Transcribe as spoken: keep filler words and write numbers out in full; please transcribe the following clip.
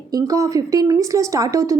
ఇంకా ఫిఫ్టీన్ మినిట్స్లో స్టార్ట్ అవుతుంది.